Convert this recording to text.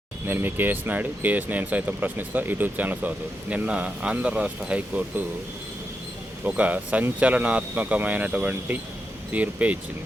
నేను మీ KS Naidu, KS నేను సైతం ప్రశ్నిస్తా యూట్యూబ్ ఛానల్ స్వాగతం. నిన్న ఆంధ్ర రాష్ట్ర హైకోర్టు ఒక సంచలనాత్మకమైనటువంటి తీర్పే ఇచ్చింది.